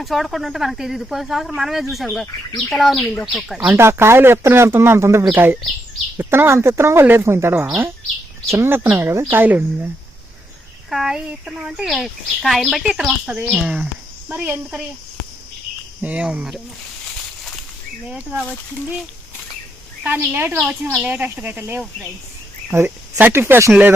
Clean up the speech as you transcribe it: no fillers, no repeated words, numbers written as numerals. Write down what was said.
చూడకుండా ఉంటే మనకు తెలియదు. పోయిన సంవత్సరం మనమే చూసాం కదా, ఇంతలా ఉంది ఒక్కొక్క. అంటే ఆ కాయలు విత్తనం ఎంత ఉందో అంత ఉంది ఇప్పుడు కాయ. విత్తనం అంత విత్తనం కూడా లేదు పోయిన తడవ. చిన్న విత్తనమే కదా కాయలు ఉంది. కాయ ఇత్తనం అంటే కాయని బట్టి ఇత్తనం వస్తుంది. మరి ఎందుకని? ఏమో మరి. లేటుగా వచ్చింది కానీ లేటుగా వచ్చిన లేటెస్ట్గా అయితే లేవు ఫ్రెండ్స్. అది సర్టిఫికేషన్ లేదు.